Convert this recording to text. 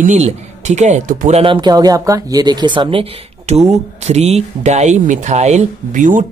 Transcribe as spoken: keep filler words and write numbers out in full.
ठीक है, तो पूरा नाम क्या हो गया आपका, ये देखिए सामने, two three di methyl but.